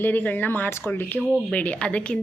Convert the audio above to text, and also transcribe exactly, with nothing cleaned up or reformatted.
ಜ್ಯುವೆಲ್ಲರಿಗಳನ್ನ ಮಾಡಿಸ್ಕೊಳ್ಳಿಕ್ಕೆ ಹೋಗಬೇಡಿ. ಅದಕ್ಕಿಂತ.